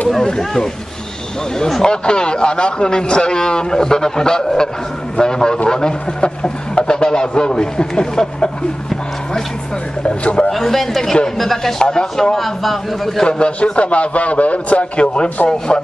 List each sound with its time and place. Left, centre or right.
1.6 s a man's voice: centre
10.0 s speech: left
10.5 s a man's voice: centre
11.8 s a man's voice: centre
12.4 s a man's voice: centre
13.2 s speech: centre
13.6 s a man's voice: left